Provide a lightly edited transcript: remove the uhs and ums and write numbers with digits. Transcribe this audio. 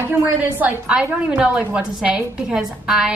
I can wear this, like, I don't even know like what to say because I